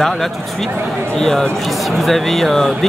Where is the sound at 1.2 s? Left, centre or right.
Centre.